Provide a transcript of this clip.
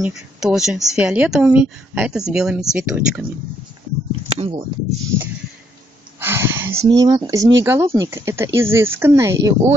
Тоже с фиолетовыми, а это с белыми цветочками. Вот. Змееголовник – это изысканная и